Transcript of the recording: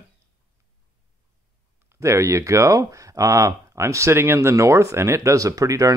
There you go. I'm sitting in the north, and it does a pretty darn